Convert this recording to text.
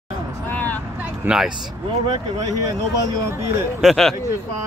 Wow. Nice. World record right here. Nobody gonna beat it. Exit 5.